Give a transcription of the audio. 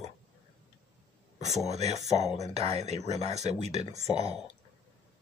Before they fall and die and they realize that we didn't fall.